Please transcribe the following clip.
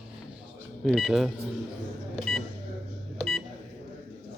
Bir də.